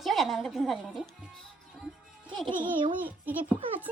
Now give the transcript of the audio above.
기억이 안 나는데 무슨 사진인지? 뒤에 있겠지. 근데 이게 영훈이 이게 포카가.